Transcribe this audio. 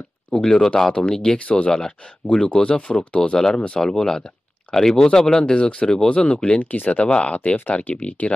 Uglerod atomli geksozalar, glyukoza, fruktozalar misol bo'ladi. Riboza bilan dezoksiriboza nuklein kislota va ATF tarkibiga kiradi.